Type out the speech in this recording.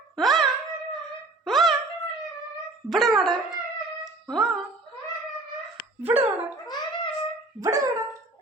ആ ആ ഇവിടെ വാടാ. ആ ഇവിടെ വാടാ, ഇവിടെ വാടാ.